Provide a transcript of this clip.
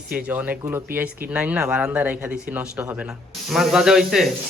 এই যে অনেকগুলো পেঁয়াজ কিনাই না বারান্দায় রেখা দিছি, নষ্ট হবে না। মাছ ভাজা হইছে?